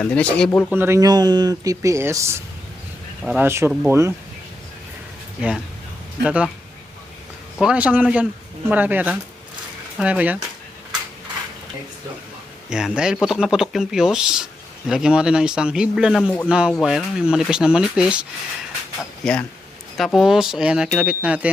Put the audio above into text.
Disable ko na rin yung TPS para sure ball. Yan. Ito, ito. Kuha ka na isang ano dyan. Marami pa yata. Marami pa dyan. Yan. Dahil putok na putok yung fuse, nilagyan mo natin ng isang hibla na wire, yung manipis na manipis. Yan. Tapos, ayan na, kinabit natin.